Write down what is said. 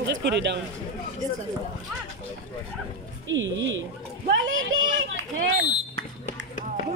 Just put it down. Ee. Walidi! Help.